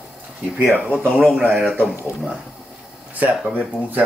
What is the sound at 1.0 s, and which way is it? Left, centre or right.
Speech, centre.